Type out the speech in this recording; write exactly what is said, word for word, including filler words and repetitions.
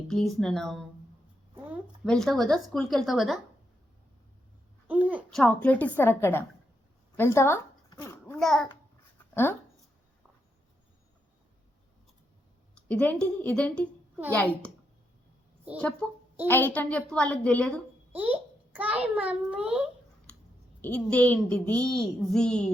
Please నాన్న. వెళ్తావు కదా, స్కూల్కి వెళ్తావు కదా? చాక్లెట్ ఇస్తారు అక్కడ, వెళ్తావా? ఆ? ఇదేంటిది? ఇదేంటి? ఎయిట్ చెప్పు. ఎయిట్ అని చెప్పు, వాళ్ళకి తెలియదు. ఇదేంటిది? జీ.